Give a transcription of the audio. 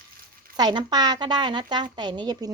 ใส่น้ำปลาก็ได้นะจ๊ะ แต่นี่ยายพิน